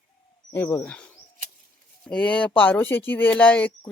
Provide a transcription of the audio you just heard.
हे बघा, हे पारोशेची वेल आहे एक.